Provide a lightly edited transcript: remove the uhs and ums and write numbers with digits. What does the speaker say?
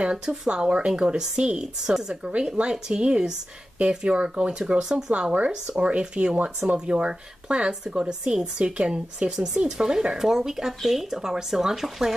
To flower and go to seed. So this is a great light to use if you're going to grow some flowers or if you want some of your plants to go to seed so you can save some seeds for later. 4-week update of our cilantro plant.